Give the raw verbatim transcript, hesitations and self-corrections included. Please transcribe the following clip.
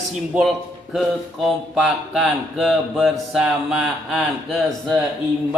Simbol kekompakan, kebersamaan, keseimbangan.